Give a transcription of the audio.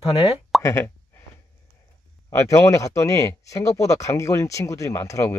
타네? 병원에 갔더니 생각보다 감기 걸린 친구들이 많더라고요.